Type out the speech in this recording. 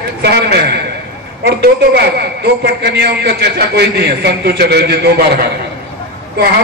शहर में है और दो दो बार दो पटकनियां उनका चाचा को ही दी है, संतू चटर्जी दो बार हारे। तो हम।